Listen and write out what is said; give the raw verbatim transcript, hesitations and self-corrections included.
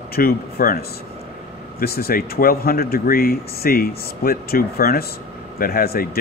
Tube furnace. This is a twelve hundred degree C split tube furnace that has a